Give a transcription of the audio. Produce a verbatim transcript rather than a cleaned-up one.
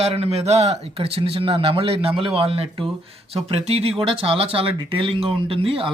మీద ఇక్కడ చిన్న చిన్న నెమలి నెమలి వాలినట్టు. సో ప్రతిదీ కూడా చాలా చాలా డీటెయిలింగ్గా ఉంటుంది.